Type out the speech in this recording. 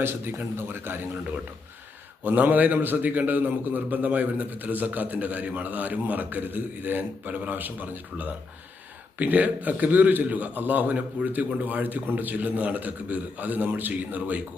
ശ്രദ്ധിക്കേണ്ടുന്ന കുറേ കാര്യങ്ങളുണ്ട് കേട്ടോ. ഒന്നാമതായി നമ്മൾ ശ്രദ്ധിക്കേണ്ടത് നമുക്ക് നിർബന്ധമായി വരുന്ന ഫിത്ർ സക്കാത്തിന്റെ കാര്യമാണ്. അതാരും മറക്കരുത്. ഇത് ഞാൻ പല പ്രാവശ്യം പറഞ്ഞിട്ടുള്ളതാണ്. പിന്നെ തക്ബീർ ചൊല്ലുക, അള്ളാഹുവിനെ പുകഴ്ത്തിക്കൊണ്ട് വാഴ്ത്തിക്കൊണ്ട് ചെല്ലുന്നതാണ് തക്ബീർ. അത് നമ്മൾ നിർവഹിക്കുക.